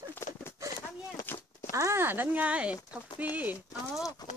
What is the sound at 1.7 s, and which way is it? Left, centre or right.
Speech, right.